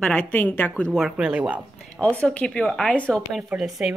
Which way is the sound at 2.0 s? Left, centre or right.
Left.